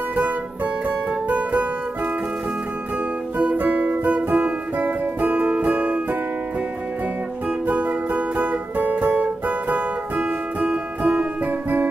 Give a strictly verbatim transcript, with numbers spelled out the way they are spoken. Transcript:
(no speech)